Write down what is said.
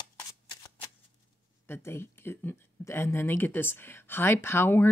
And then they get this high power.